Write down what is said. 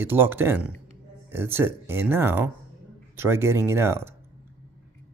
It locked in. That's it. And now try getting it out.